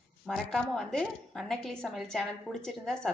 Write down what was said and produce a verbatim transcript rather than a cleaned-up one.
மறக்காமல் வந்து அன்னக்கிளி சமையல் சேனல் பிடிச்சிருந்தா.